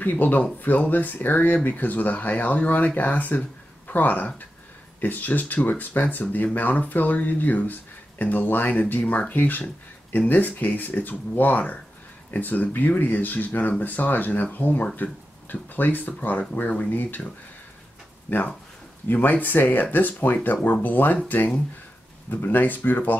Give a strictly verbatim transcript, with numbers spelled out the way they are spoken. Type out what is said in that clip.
People don't fill this area because with a hyaluronic acid product, it's just too expensive, the amount of filler you'd use and the line of demarcation. In this case, it's water. And so the beauty is she's gonna massage and have homework to, to place the product where we need to. Now, you might say at this point that we're blunting the nice, beautiful